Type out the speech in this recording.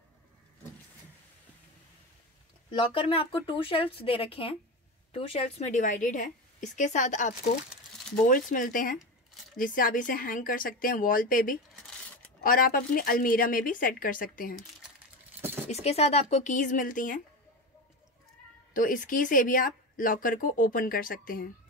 Locker में आपको 2 shelves दे रखे हैं, 2 शेल्फ्स में डिवाइडेड है। इसके साथ आपको बोल्ट्स मिलते हैं जिससे आप इसे हैंग कर सकते हैं वॉल पे भी, और आप अपनी अलमीरा में भी सेट कर सकते हैं। इसके साथ आपको कीज़ मिलती हैं, तो इस की से भी आप लॉकर को ओपन कर सकते हैं।